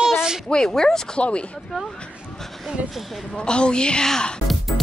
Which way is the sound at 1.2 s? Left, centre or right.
Left.